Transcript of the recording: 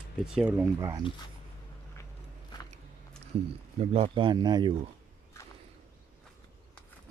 ไปเที่ยวโรงพยาบาล รอบๆบ้านน่าอยู่